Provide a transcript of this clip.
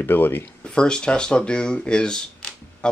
The first test I'll do is a